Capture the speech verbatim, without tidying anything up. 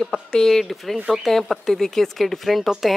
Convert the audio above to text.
पत्ते डिफरेंट होते हैं, पत्ते देखिए इसके डिफरेंट होते हैं।